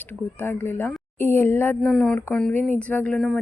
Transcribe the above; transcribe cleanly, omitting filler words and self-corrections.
ಗೊತ್ತಾಗಲಿಲ್ಲ. ಈ ಎಲ್ಲದನ್ನೂ ನೋಡ್ಕೊಂಡ್ವಿ ನಿಜವಾಗ್ಲೂ.